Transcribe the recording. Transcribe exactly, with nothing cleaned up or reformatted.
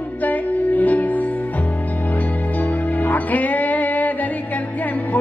Es. ¿A qué dedica el tiempo?